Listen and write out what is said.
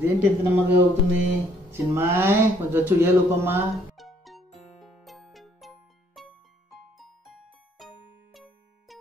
ఇదేంటి ఇంత నెమ్మదిగా అవుతుంది? చిన్మాయ్ కొంచెం వచ్చి ఉయ్యాలూపమ్మా.